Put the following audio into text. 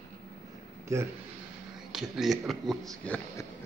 Gel. Gel yaramaz gel.